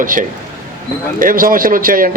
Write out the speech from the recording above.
వచ్చాయి. ఏం సమస్యలు వచ్చాయి అంటే